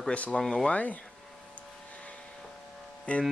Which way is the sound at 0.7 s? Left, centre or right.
Left.